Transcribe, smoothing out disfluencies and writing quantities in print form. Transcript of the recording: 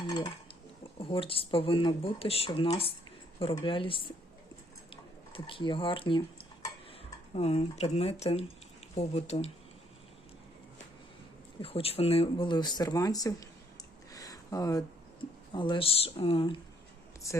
І гордість повинна бути, що в нас вироблялись такі гарні предмети побуту. І хоч вони були в сервантів, але ж це